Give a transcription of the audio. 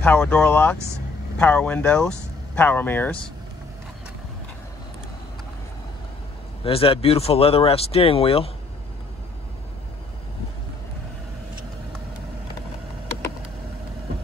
Power door locks, power windows, power mirrors. There's that beautiful leather wrapped steering wheel.